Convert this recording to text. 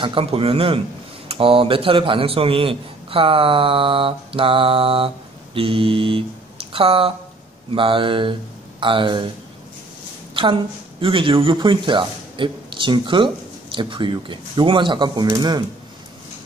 잠깐 보면은 메탈의 반응성이 카, 나, 리, 카, 말, 알, 탄. 요게 이제 요게 포인트야. Zinc, Fe 요게. 요거만 잠깐 보면은.